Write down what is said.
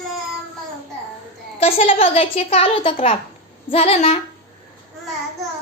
कशाला बघायचे? काल होता क्राफ्ट, झालं ना?